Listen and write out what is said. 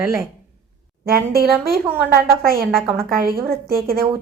അല്ലേ? 2 കിലോ ബീഫും കൊണ്ടാണ് ഫ്രൈ ഉണ്ടാക്കണം. കഴുകി വൃത്തിയാക്കി.